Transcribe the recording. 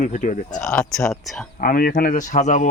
Video দিচ্ছি। আচ্ছা আচ্ছা। আমি এখানে যে সাজাবো।